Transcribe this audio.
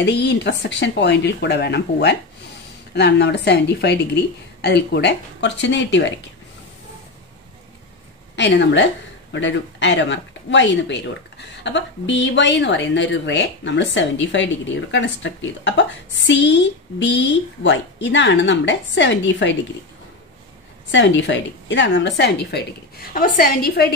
ഈ ഇന്റർസെക്ഷൻ പോയിന്റിൽ കൂടെ വേണം പോവാൻ. അതാണ് നമ്മുടെ 75 ഡിഗ്രി. അതിൽ കൂടെ കുറച്ച് നീട്ടി വരയ്ക്കാം. അതിന് നമ്മൾ ഇവിടെ ഒരു arrow mark Y എന്ന് പേര് കൊടുക്കുക. അപ്പോൾ BY എന്ന് പറയുന്ന ഒരു റേ നമ്മൾ 75 ഡിഗ്രി കൺസ്ട്രക്ട് ചെയ്തു. അപ്പോൾ CBY ഇതാണ് നമ്മുടെ 75 ഡിഗ്രി. 75 ഡിഗ്രി ഇതാണ് നമ്മുടെ 75 ഡിഗ്രി. അപ്പോൾ 75.